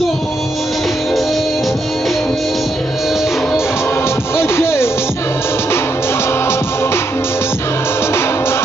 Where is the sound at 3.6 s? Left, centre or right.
Left.